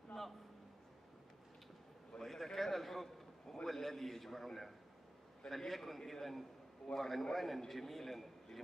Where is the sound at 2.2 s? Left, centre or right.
Centre.